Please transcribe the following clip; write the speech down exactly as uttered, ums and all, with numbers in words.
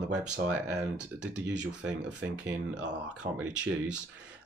The website and did the usual thing of thinking, oh, I can't really choose.